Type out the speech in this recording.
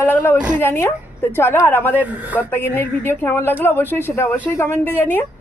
লাগলো অবশ্যই জানিও। তো চলো, আর আমাদের কর্তাগিন্নির ভিডিও কেমন লাগলো অবশ্যই সেটা অবশ্যই কমেন্টে জানিও।